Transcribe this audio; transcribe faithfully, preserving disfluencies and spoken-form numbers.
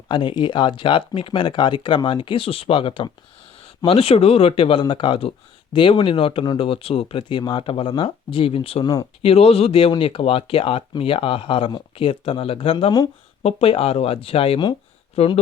అనే ఈ ఆధ్యాత్మికమైన కార్యక్రమానికి సుస్వాగతం. మనుషుడు రొట్టె వలన కాదు, దేవుని నోట నుండి వచ్చు ప్రతి మాట వలన జీవించును. ఈరోజు దేవుని యొక్క వాక్య ఆత్మీయ ఆహారము కీర్తనల గ్రంథము ముప్పై ఆరో అధ్యాయము రెండు.